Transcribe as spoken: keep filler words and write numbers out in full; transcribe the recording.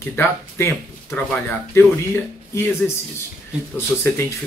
Que dá tempo trabalhar teoria e exercício. Então, se você tem dificuldade